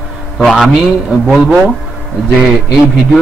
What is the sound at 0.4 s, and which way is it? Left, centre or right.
Speech, centre.